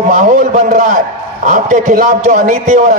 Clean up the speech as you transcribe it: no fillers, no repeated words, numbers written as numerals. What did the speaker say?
माहौल बन रहा है, आपके खिलाफ जो अनीति और।